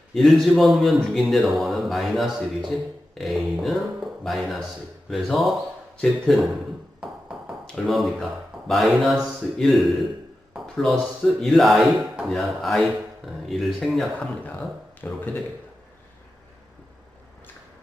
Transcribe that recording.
1 집어넣으면 6인데 넘어가면 마이너스 1이지. A는 마이너스 1. 그래서 Z는 얼마입니까? 마이너스 1 플러스 1i, 그냥 i, 1을 생략합니다. 이렇게 되겠다.